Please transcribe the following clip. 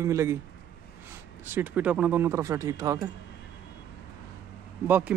मिलेगी। सीट पीट अपना दोनों तरफ से ठीक ठाक है। बाकी।